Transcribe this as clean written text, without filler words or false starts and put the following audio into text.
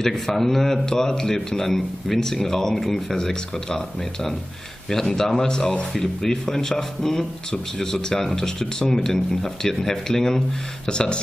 Jeder Gefangene dort lebt in einem winzigen Raum mit ungefähr 6 Quadratmetern. Wir hatten damals auch viele Brieffreundschaften zur psychosozialen Unterstützung mit den inhaftierten Häftlingen. Das hat